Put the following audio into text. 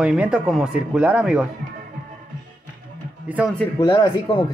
Movimiento como circular, amigos. Hizo un circular así como que